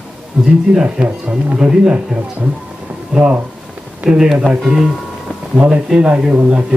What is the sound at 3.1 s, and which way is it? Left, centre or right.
A man's voice, right.